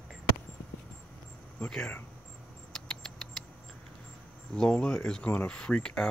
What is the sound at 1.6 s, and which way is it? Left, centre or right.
Speech, centre.